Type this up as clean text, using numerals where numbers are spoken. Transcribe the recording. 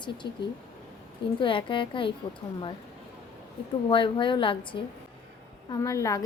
ঠিকই, কিন্তু একা একা এই প্রথমবার। একটু ভয় ভয়ও লাগছে। আমার লাগে।